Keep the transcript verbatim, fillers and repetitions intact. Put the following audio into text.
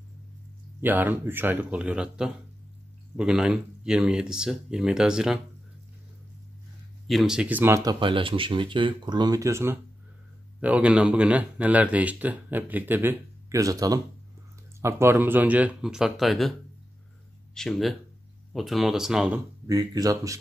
Yarın üç aylık oluyor hatta. Bugün ayın yirmi yedisi, yirmi yedi Haziran. yirmi sekiz Mart'ta paylaşmışım videoyu, kurulum videosunu. Ve o günden bugüne neler değişti hep birlikte bir göz atalım. Akvaryumumuz önce mutfaktaydı. Şimdi oturma odasına aldım. Büyük yüz altmış.